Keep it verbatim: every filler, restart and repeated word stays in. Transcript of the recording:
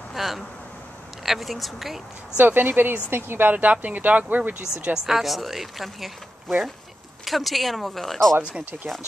Um, everything's been great. So if anybody's thinking about adopting a dog, where would you suggest they go? Absolutely, come here. Where? Come to Animal Village. Oh, I was gonna take you out and